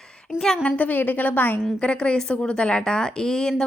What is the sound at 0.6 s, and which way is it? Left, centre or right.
A woman's voice, left.